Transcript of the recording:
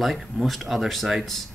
Like most other sites,